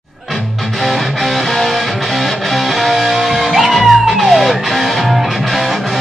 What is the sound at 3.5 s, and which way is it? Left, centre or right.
Music, centre.